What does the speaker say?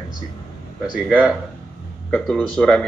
Nah, sehingga ketelusuran